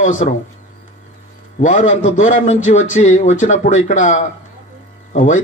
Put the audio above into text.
అవసరం. వారు అంత దూరం నుంచి వచ్చినప్పుడు ఇక్కడ.